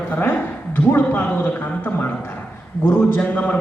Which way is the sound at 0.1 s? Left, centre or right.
Left.